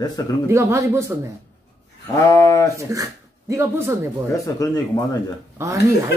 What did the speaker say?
됐어, 그런 거. 네가 바지 벗었네. 아, 네가 벗었네, 뭐. 됐어, 그런 얘기 그만해, 이제. 아니,